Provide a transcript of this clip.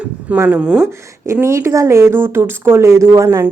మనము నీట్గా లేదు, తుడుచుకోలేదు అని.